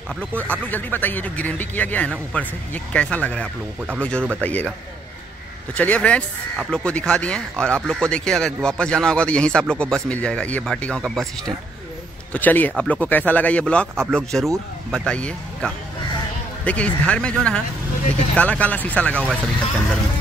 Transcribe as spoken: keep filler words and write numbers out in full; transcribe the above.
आप लोग को आप लोग जल्दी बताइए जो ग्रीनरी किया गया है ना ऊपर से, ये कैसा लग रहा है आप लोगों को, आप लोग ज़रूर बताइएगा। तो चलिए फ्रेंड्स, आप लोग को दिखा दिए। और आप लोग को देखिए अगर वापस जाना होगा तो यहीं से आप लोग को बस मिल जाएगा, ये भाटी गांव का बस स्टैंड। तो चलिए, आप लोग को कैसा लगा ये ब्लॉग आप लोग ज़रूर बताइएगा। देखिए इस घर में जो ना है, देखिए काला काला शीशा लगा हुआ है सभी घर के अंदर में।